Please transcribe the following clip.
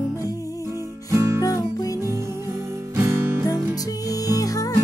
Mei, rapui ni, dam chui.